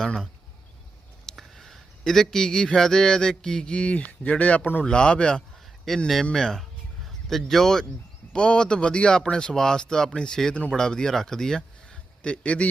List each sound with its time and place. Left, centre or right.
1.3 s a man's voice: centre; by 4.7 s left
4.8 s speech: centre
5.9 s speech: centre
8.3 s a man's voice: centre